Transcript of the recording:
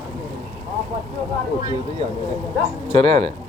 ചെറിയ ആന.